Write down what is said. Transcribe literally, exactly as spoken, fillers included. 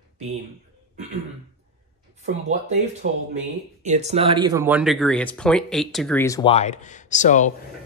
Beam. From what they've told me, it's not even one degree. It's point eight degrees wide. So